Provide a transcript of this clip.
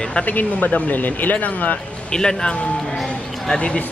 Sa tingin mo, Madam Lenlen, ilan ang nadidis